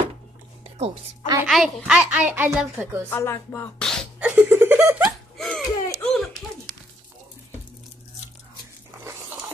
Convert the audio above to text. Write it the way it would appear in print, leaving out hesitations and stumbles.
Pickles. I love pickles. I like wow. Okay. Oh, look, candy.